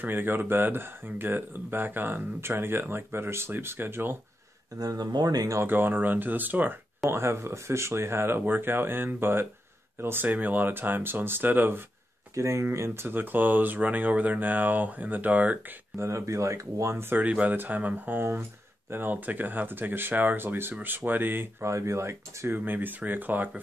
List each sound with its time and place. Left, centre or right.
0.0 s speech: right
4.7 s speech: right
5.6 s speech: right
7.1 s speech: right
12.4 s speech: right
16.0 s speech: right
17.2 s speech: right
21.6 s speech: right
22.5 s speech: right